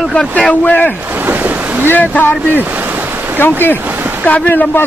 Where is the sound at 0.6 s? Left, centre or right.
Left.